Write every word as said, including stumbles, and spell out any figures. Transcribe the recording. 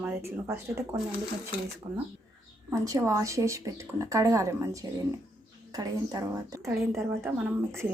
అది ఎట్లా. ఫస్ట్ అయితే కొన్ని ఎండుమిర్చి తీసుకున్నా, మంచిగా వాష్ చేసి పెట్టుకున్నా. కడగాలి మంచిగా దీన్ని. కడిగిన తర్వాత కడిగిన తర్వాత మనం మిక్సీ.